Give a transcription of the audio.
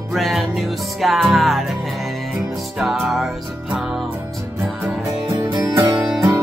Brand new sky to hang the stars upon tonight.